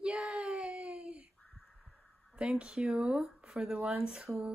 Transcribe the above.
Yay! Thank you for the ones who